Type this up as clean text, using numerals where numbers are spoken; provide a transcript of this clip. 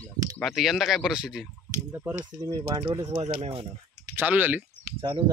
आता यंदा काय परिस्थिती? यंदा परिस्थिती मी भांडवलच वजा नाही होणार. चालू झाली. चालू.